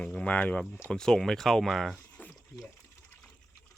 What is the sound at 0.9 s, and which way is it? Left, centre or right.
Speech, centre.